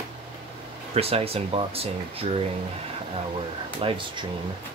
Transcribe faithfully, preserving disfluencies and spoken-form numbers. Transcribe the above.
Precise unboxing during our live stream.